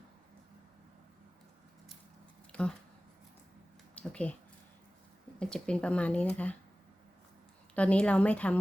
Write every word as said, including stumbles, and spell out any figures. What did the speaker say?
อ๋อ โอเค มันจะเป็นประมาณนี้นะคะ ตอนนี้เราไม่ทำ